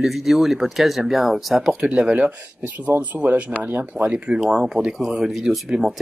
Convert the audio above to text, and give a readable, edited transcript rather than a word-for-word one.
Les vidéos, les podcasts, j'aime bien, ça apporte de la valeur, mais souvent en dessous, voilà, je mets un lien pour aller plus loin, pour découvrir une vidéo supplémentaire.